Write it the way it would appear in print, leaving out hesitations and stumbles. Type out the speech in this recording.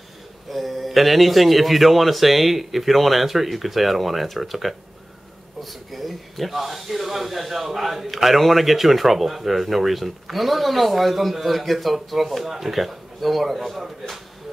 And anything, if you don't want to say, if you don't want to answer it, you could say, "I don't want to answer it." It's okay. It's okay. Yeah. اه، احكي له ما بدي اجاوب، عادي. I don't want to get you in trouble. There's no reason. No, I don't get out trouble. Okay. Don't worry about it.